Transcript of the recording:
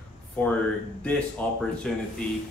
for this opportunity.